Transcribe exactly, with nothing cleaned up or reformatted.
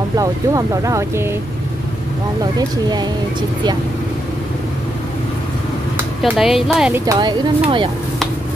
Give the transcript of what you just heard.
Lẩu chú hòm lẩu ra họ chè hòm lẩu thế chị chị tiệt cho đấy lo đi cho ư nó nói à.